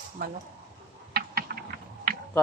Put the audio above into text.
Manok.